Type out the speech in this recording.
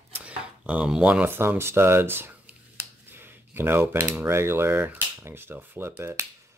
One with thumb studs. You can open regular. I can still flip it.